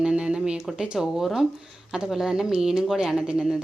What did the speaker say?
തിന്നുന്നത്. മീൻകുട്ടി ചോറും അതുപോലെ തന്നെ മീനും കൂടെയാണ് തിന്നുന്നത്.